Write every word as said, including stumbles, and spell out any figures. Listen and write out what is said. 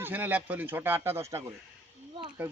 ল্যাপথলিন ছটা আটটা দশটা করে।